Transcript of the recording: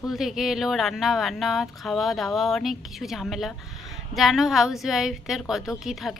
School থেকে এলো, রান্না বান্না, খাওয়া দাওয়া, অনেক কিছু ঝামেলা। জানো হাউস ওয়াইফদের কত কী থাকে।